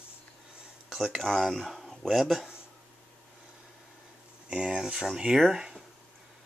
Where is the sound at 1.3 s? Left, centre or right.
Centre.